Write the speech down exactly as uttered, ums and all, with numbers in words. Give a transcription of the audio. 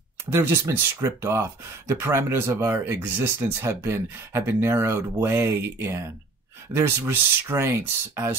They've just been stripped off. The parameters of our existence have been have been narrowed way in. There's restraints as